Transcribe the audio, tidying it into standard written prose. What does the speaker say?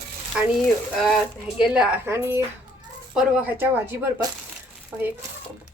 आणि गेल्या आणि परवा ह्याच्या भाजीबरोबर एक.